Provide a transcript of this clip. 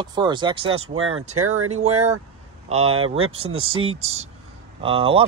Look for is excess wear and tear anywhere, rips in the seats, a lot.